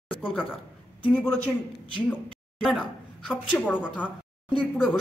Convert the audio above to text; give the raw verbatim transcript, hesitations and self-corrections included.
কলকাতার, তিনি বলেছেন জিন না। সবচেয়ে বড় কথা, মন্দিরপুরে।